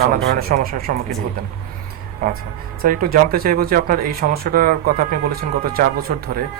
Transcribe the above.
নানা ধরনের সমস্যার সম্মুখীন হতেন। আচ্ছা স্যার, একটু জানতে চাইবো যে আপনার এই সমস্যাটার কথা আপনি বলেছেন গত 4 বছর ধরে।